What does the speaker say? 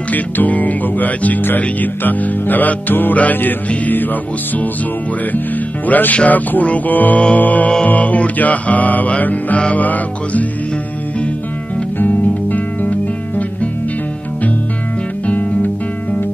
Itungo bwa kikarigita n'abaturage ntibagusuzugure. Urashaka urugo burya haba n'abakozi.